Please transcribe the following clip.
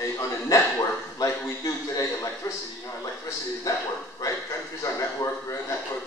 On a network like we do today electricity. You know, electricity is network, right? Countries are network, we're a network.